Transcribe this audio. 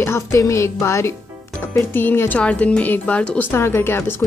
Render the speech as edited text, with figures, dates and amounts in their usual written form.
हफ्ते में एक बार या फिर 3 या 4 दिन में एक बार, तो उस तरह करके आप इसको।